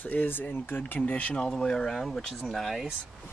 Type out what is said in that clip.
Is in good condition all the way around, which is nice.